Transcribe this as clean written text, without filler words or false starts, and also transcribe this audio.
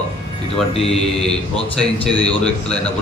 ఇటువంటి ప్రోత్సహించేది ఎవరు వ్యక్తులైనా కూడా.